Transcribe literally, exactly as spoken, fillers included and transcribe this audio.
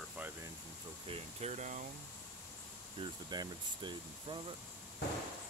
Verify the engine's okay in teardown. Here's the damaged state in front of it.